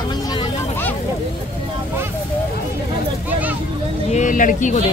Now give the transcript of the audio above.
ये लड़की को दे।